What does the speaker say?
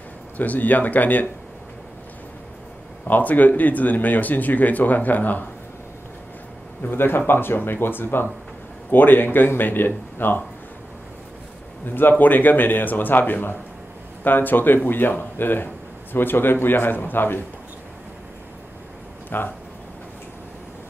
所以是一样的概念。好，这个例子你们有兴趣可以做看看哈。你们在看棒球，美国职棒，国联跟美联啊，你们知道国联跟美联有什么差别吗？当然球队不一样嘛，对不对？除了球队不一样，还有什么差别？啊？